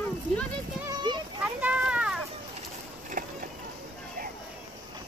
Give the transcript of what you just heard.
밀어줄게. 다리다.